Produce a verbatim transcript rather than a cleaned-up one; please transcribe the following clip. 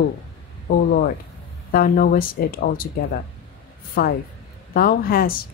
O Lord, thou knowest it altogether. Five. Thou hast.